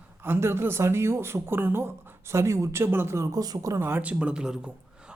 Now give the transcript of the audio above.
அந்த இடத்துல சனியும் சுக்கிரனும், சனி உச்ச பலத்தில் இருக்கும், சுக்கிரன் ஆட்சி பலத்தில் இருக்கும்.